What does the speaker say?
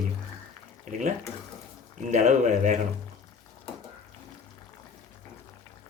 சரிங்களா? இந்த அளவு வேகணும்.